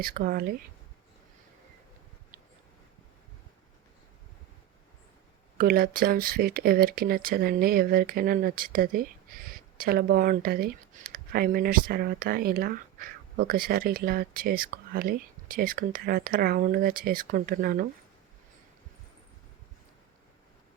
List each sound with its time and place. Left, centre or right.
0.0 s speech: right
5.5 s speech: right